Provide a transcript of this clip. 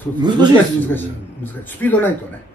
難しいですよね。難しい、難しい。スピードないとね。